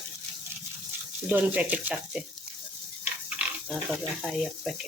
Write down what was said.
दोन पॅकेट टाकते. हा बघा, हा एक पॅकेट.